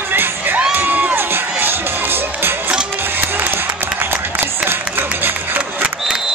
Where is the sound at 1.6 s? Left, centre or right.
Right.